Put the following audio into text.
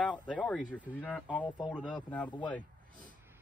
They are easier because you're not all folded up and out of the way.